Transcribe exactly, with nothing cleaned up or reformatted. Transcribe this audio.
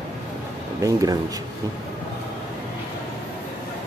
É bem grande.